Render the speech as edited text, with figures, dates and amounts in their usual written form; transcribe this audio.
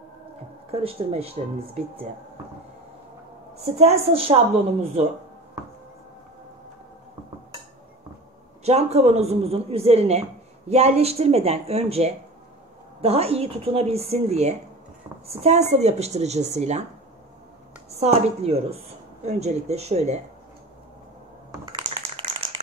Karıştırma işlemimiz bitti. Stencil şablonumuzu cam kavanozumuzun üzerine yerleştirmeden önce daha iyi tutunabilsin diye stencil yapıştırıcısıyla sabitliyoruz. Öncelikle şöyle.